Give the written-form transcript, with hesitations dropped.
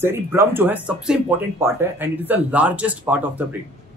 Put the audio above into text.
Cerebrum जो है सबसे इंपॉर्टेंट पार्ट है and it is the largest part of the brain.